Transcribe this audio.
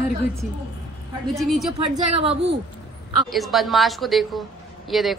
Gucci Gucci नीचे फट जाएगा बाबू। इस बदमाश को देखो, ये देखो।